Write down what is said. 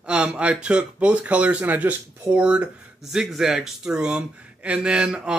I took both colors and I just poured zigzags through them. And then